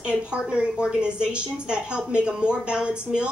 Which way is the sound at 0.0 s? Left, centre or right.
Centre.